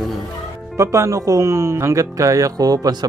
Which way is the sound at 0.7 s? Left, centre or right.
Right.